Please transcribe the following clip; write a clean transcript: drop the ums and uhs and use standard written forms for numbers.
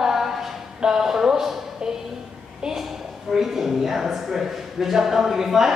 The fruit is For eating, yeah, that's great. Good job, Tom. Give me five.